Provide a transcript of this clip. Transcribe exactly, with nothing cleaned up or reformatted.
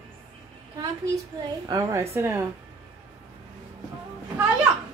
Can I please play? All right, sit down. Hiya.